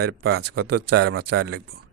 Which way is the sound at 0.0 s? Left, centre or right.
Right.